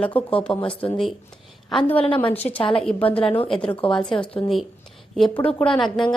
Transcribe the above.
కోపం వస్తుంది. అందువలన మనిషి చాలా ఇబ్బందులను ఎదుర్కోవాల్సి వస్తుంది. ఎప్పుడూ కూడా నగ్నంగా.